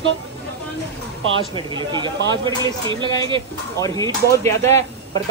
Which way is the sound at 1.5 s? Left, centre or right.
Centre.